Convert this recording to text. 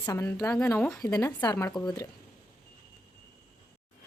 ಸಾಮಾನ್ದಾಗ ನಾವು ಇದನ್ನು ಸಾರು ಮಾಡ್ಕೋಬೋದು ರೀ.